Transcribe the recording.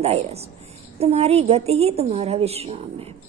Thy rest. तुम्हारी गति ही तुम्हारा विश्राम है।